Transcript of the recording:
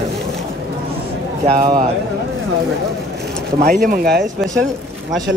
क्या बात है, तुम्हारे लिए मंगाया स्पेशल माशाल्लाह।